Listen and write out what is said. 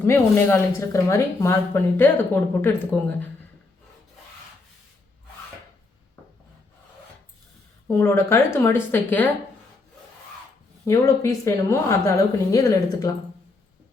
1.25 inch இருக்கிற மாதிரி mark பண்ணிவிட்டு அதை கோடு போட்டு எடுத்துக்கோங்க. உங்களோட கழுத்து மடித்து தைக்க எவ்வளோ பீஸ் வேணுமோ அந்த அளவுக்கு நீங்கள் இதில் எடுத்துக்கலாம்.